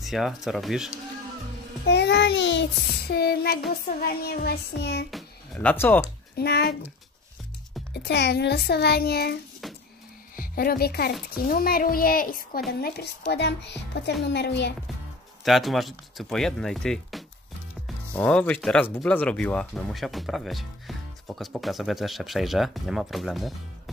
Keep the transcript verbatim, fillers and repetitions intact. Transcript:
Co robisz? No nic, na głosowanie właśnie. Na co? Na ten losowanie robię kartki, numeruję i składam. Najpierw składam, potem numeruję. Ta tu masz tu po jednej, ty. O, byś teraz bubla zrobiła. No musiała poprawiać. Spoko, spoko, ja sobie to jeszcze przejrzę. Nie ma problemu.